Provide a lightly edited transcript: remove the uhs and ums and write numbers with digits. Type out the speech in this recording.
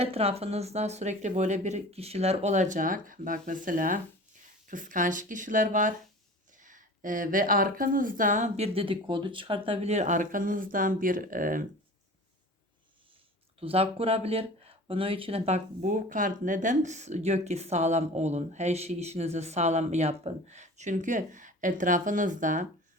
Etrafınızda sürekli böyle bir kişiler olacak. Bak mesela kıskanç kişiler var. Ve arkanızda bir dedikodu çıkartabilir. Arkanızdan bir tuzak kurabilir. Onun için bak bu kart neden diyor ki sağlam olun. Her şey işinizi sağlam yapın. Çünkü etrafınızda